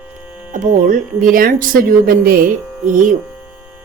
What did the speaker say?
അപ്പോൾ വിരാട് സ്വരൂപന്റെ ഈ